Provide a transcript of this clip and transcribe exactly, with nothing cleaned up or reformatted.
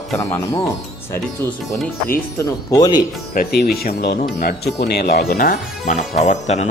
మనము సరిచూసుకొని క్రీస్తును పోలి ప్రతి విషయంలోనూ నడుచుకునేలాగున మన ప్రవర్తనను.